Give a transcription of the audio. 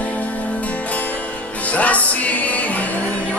'Cause I see.